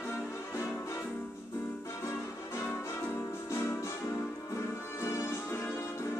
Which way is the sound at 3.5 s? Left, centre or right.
Left.